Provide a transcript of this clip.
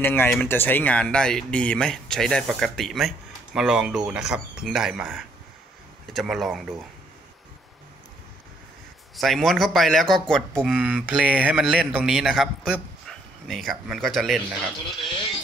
ยังไงมันจะใช้งานได้ดีไหมใช้ได้ปกติไหมมาลองดูนะครับเพิ่งได้มา จะมาลองดู ใส่ม้วนเข้าไปแล้วก็กดปุ่ม play ให้มันเล่นตรงนี้นะครับปึ๊บ นี่ครับมันก็จะเล่นนะครับ